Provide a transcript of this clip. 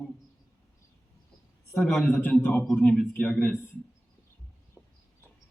Stawiali zacięty opór niemieckiej agresji.